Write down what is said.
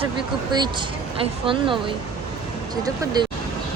Собі купити iPhone новий. Піду подивлюсь.